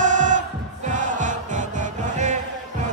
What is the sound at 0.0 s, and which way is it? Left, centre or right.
Music, right.